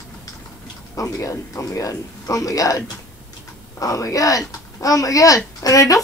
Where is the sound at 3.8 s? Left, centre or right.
Left.